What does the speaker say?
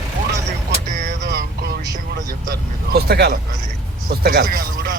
మూడోది ఇంకోటి ఏదో ఇంకో విషయం కూడా చెప్తారు మీరు. పుస్తకాలు. అది పుస్తకాలు. పుస్తకాలు కూడా.